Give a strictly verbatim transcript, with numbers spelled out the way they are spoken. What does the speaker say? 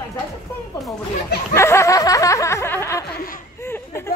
That's a phone from over there.